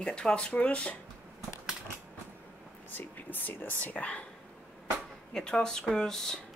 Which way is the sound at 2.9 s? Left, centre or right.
Left.